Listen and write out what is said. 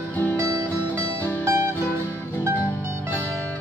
(no speech)